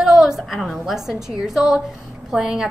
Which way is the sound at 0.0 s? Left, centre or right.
Centre.